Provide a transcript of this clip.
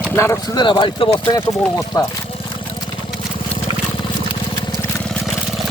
নাটক শুধু না, বাড়িতে বস্তা একটা বড় বস্তা।